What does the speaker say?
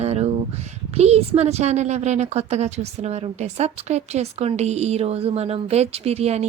Please మన channel ఎవరైనా కొత్తగా చూస్తున్న వారు ఉంటే సబ్స్క్రైబ్ చేసుకోండి. ఈరోజు మనం వెజ్ బిర్యానీ.